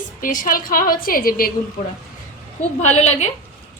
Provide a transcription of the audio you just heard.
Special খাওয়া হচ্ছে এই যে বেগুন পোড়া, খুব ভালো লাগে।